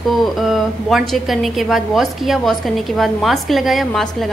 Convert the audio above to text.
को bond check करने के बाद वॉश किया, वॉश करने के बाद मास्क लगाया, मास्क।